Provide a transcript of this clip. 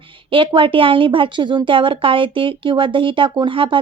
एक वाटी आळणी भात शिजवून त्यावर काळे तीळ किंवा दही टाकून हा भात.